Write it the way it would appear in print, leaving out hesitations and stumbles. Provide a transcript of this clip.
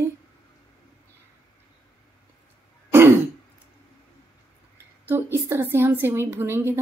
तो इस तरह से हम सेवई भुनेंगे।